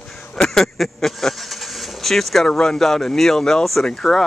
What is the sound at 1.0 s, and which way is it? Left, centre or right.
Vehicle, centre.